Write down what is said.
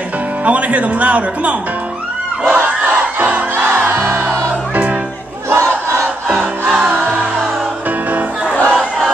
I want to hear them louder. Come on.